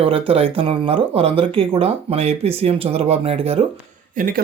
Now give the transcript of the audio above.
ఎవరైతే రైతన్నులు ఉన్నారో వారందరికీ కూడా మన ఏపీ సీఎం చంద్రబాబు నాయుడు గారు ఎన్నికల